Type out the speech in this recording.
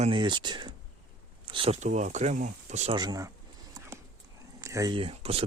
У мене є сортова окремо посаджена. Я її посадив.